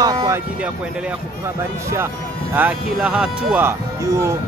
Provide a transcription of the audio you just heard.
Kwa ajili ya kuendelea kukuhabarisha kila hatua juu.